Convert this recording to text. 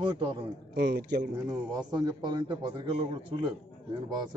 Tournament నేను వాస్తవం చెప్పాలంటే పత్రికల్లో కూడా చూడలేదు. నేను బాగా.